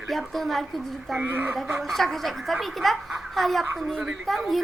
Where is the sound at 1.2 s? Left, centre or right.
Right.